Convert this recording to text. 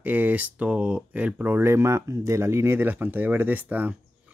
Esto, el problema de la línea de las pantallas verdes está.